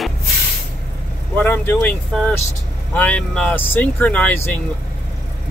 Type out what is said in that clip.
What I'm doing first, I'm synchronizing.